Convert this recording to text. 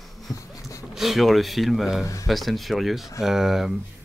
Sur le film Fast and Furious.